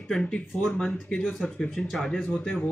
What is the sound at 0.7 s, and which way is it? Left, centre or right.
Speech, centre.